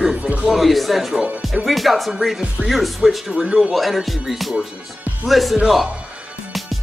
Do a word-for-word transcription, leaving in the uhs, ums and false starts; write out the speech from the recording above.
From Columbia Central, and we've got some reasons for you to switch to renewable energy resources. Listen up!